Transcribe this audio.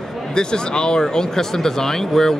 This is our own custom design where